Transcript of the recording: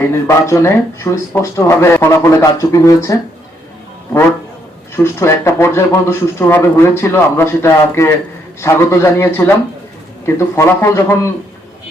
এই নির্বাচনে সুস্পষ্টভাবে ফলাফলে কারচুপি হয়েছে। ভোট সুষ্ঠু একটা পর্যায় পর্যন্ত সুষ্ঠুভাবে হয়েছিল, আমরা সেটাকে স্বাগত জানিয়েছিলাম। কিন্তু ফলাফল যখন